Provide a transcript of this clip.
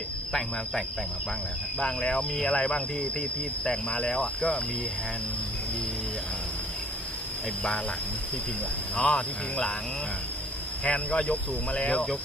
แต่งมาบ้างแล้วฮะ บ้างแล้วมีอะไรบ้างที่แต่งมาแล้วอ่ะ ก็มีแฮนด์มีไอ้บาร์หลังที่พิงหลัง อ๋อที่พิงหลัง อ่า แฮนด์ก็ยกสูงมาแล้ว ยก